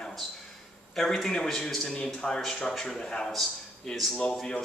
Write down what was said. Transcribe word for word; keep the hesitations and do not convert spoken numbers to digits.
House. Everything that was used in the entire structure of the house is low V O